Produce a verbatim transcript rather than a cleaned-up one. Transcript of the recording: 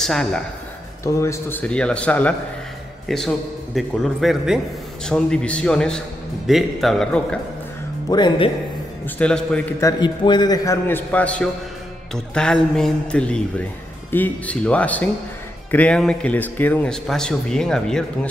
Sala. Todo esto sería la sala. Eso de color verde son divisiones de tabla roca. Por ende, usted las puede quitar y puede dejar un espacio totalmente libre. Y si lo hacen, créanme que les queda un espacio bien abierto, un